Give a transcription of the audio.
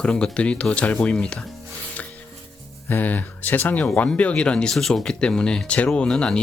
그런 것들이 더 잘 보입니다. 세상에 완벽이란 있을 수 없기 때문에 제로는 아니.